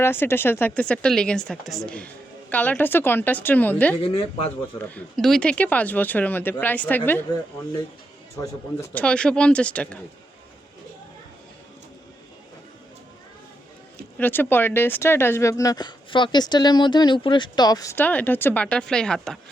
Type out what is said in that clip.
আছে, এটার সাথে থাকতেছে একটা লেগিংস থাকতেছে। কালারটা হচ্ছে কন্ট্রাস্টের মধ্যে। 2 থেকে নিয়ে 5 বছর আপনার। 2 থেকে 5 বছরের মধ্যে। প্রাইস থাকবে অনলি 650 টাকা। 650 টাকা। এটা হচ্ছে পরের ড্রেসটা, এটা আসবে আপনার ফ্রক স্টাইলের মধ্যে, মানে উপরের টপসটা, এটা হচ্ছে বাটারফ্লাই হাতা।